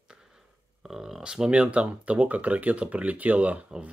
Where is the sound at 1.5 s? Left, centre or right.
Right.